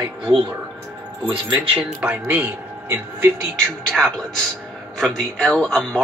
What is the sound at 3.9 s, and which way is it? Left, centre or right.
A man's voice, centre.